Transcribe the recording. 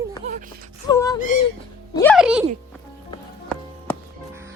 Фламинго. Не ори!